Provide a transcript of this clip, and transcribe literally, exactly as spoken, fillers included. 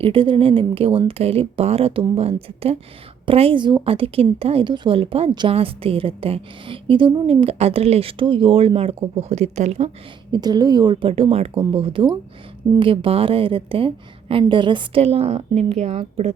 ಹಿಡಿದ್ರೇ ನಿಮಗೆ ಒಂದು ಕೈಲಿ ಭಾರ ತುಂಬ ಅನಿಸುತ್ತೆ. ಪ್ರೈಸು ಅದಕ್ಕಿಂತ ಇದು ಸ್ವಲ್ಪ ಜಾಸ್ತಿ ಇರುತ್ತೆ. ಇದನ್ನು ನಿಮ್ಗೆ ಅದರಲ್ಲಿ ಎಷ್ಟು ಏಳು ಮಾಡ್ಕೋಬಹುದಿತ್ತಲ್ವ, ಇದರಲ್ಲೂ ಏಳು ಪಡ್ಡು ಮಾಡ್ಕೊಬಹುದು. ನಿಮಗೆ ಭಾರ ಇರುತ್ತೆ ಆ್ಯಂಡ್ ರಸ್ಟೆಲ್ಲ ನಿಮಗೆ ಆಗ್ಬಿಡುತ್ತೆ.